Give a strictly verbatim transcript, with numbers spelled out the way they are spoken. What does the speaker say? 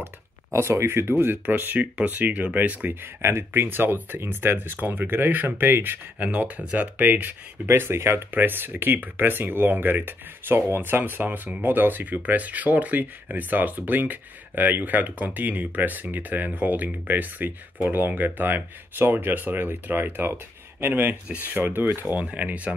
Also, if you do this proce- procedure basically and it prints out instead this configuration page and not that page, you basically have to press keep pressing longer it. So on some Samsung models, if you press it shortly and it starts to blink, uh, you have to continue pressing it and holding basically for longer time. So just really try it out. Anyway, this is how I do it on any Samsung.